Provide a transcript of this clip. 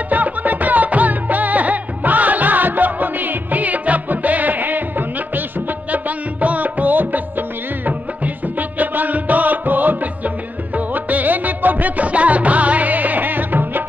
जो उनके पढ़ते हैं, माला जो उन्हीं की जपते हैं। उन इश्क के बंदों को बिस्मिल, उन इश्क के बंदों को बिस्मिल, वो देने को भिक्षा आए हैं। उन।